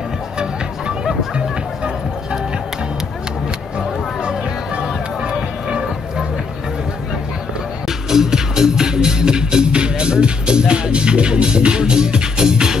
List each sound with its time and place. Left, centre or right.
4.2 s music: centre
8.1 s music: centre